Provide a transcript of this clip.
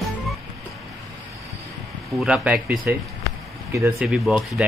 पूरा pack piece है, किधर से भी बॉक्स।